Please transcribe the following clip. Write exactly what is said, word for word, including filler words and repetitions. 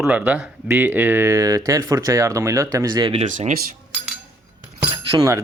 Buralarda bir e, tel fırça yardımıyla temizleyebilirsiniz. Şunları.